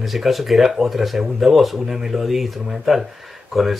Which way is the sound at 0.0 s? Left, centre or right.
Centre.